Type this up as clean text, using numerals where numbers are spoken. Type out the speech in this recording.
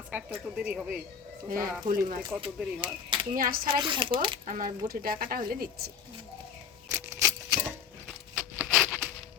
কাটতে তো দেরি হবে। হ্যাঁ, ফলি মাছ। কত দেরি হয়। তুমি আঁশ ছাড়াইতে থাকো, আমার বটিটা কাটা হলে দিচ্ছি।